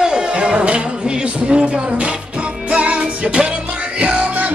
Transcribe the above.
And around here you still gotta huff, puff, pass. You better mind your